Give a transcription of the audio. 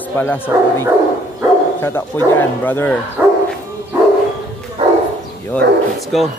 Pala, sorry. Shout out po dyan, brother. Yun, let's go.